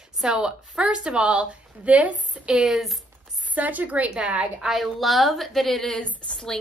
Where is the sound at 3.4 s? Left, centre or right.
Right.